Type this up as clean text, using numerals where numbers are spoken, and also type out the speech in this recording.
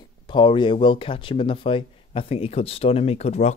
Poirier will catch him in the fight. I think he could stun him, he could rock.